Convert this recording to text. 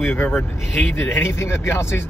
We have ever hated anything that Beyonce's